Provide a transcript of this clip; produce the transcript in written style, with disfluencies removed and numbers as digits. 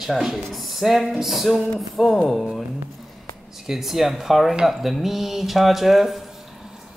Charge a Samsung phone. As you can see, I'm powering up the Mi charger.